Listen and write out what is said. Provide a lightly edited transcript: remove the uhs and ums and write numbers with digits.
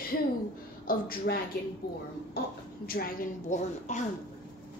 2 of Dragonborn armor.